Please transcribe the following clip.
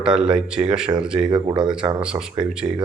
Like ചെയ്യുക, share ചെയ്യുക, കൂടാതെ ചാനൽ സബ്സ്ക്രൈബ് ചെയ്യുക.